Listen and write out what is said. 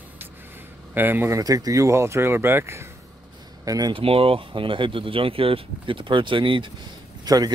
And we're going to take the U-Haul trailer back. And then tomorrow I'm going to head to the junkyard, get the parts I need, try to get